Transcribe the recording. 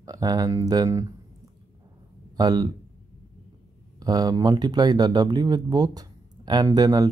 And then I'll multiply the W with both, and then I'll